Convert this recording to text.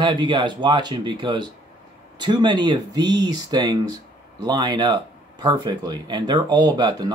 Have you guys watching because too many of these things line up perfectly, and they're all about the